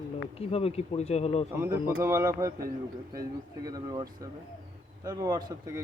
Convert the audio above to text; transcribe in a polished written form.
কিভাবে কি পরিচয় হলো সম্পূর্ণ? আমাদের প্রথম আলাপ হয় ফেসবুকে, ফেসবুক থেকে তারপরে হোয়াটসঅ্যাপে, তারপর হোয়াটসঅ্যাপ থেকে।